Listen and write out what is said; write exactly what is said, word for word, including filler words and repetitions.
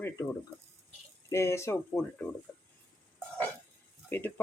ഇട്ട് കൊടുക്കാം. ലേശം ഉപ്പ് കൂടി ഇട്ട് കൊടുക്കാം. ഇത്.